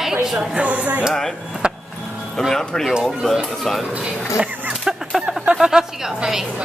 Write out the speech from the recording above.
Age. All right. I mean, I'm pretty old, but that's fine. What else you got for me?